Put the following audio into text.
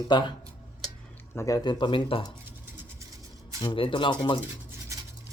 Lagyan natin ng paminta. Ganito lang ako mag.